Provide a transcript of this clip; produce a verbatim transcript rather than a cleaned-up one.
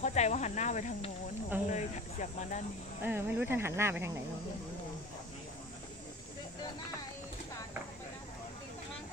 เข้าใจว่าหันหน้าไปทางโน้นหนูเลยเสียบมาด้านนี้ เออไม่รู้ท่านหันหน้าไปทางไหน